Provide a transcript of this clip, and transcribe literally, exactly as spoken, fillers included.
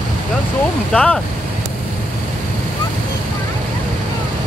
Ganz oben, da.